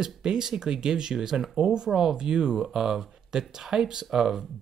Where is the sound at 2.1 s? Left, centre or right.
Right.